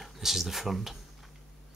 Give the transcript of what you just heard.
This is the front.